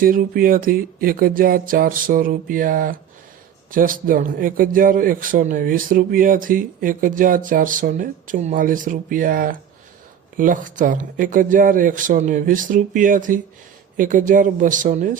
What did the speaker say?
રૂપિયાથી 1400 રૂપિયા. જસદણ 1120 રૂપિયાથી 1444 રૂપિયા. લખતર 1120 રૂપિયાથી 1200.